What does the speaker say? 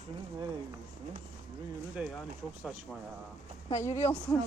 Nereye yürürsünüz? Yürü yürü de yani çok saçma ya. Ha, yürüyorsun.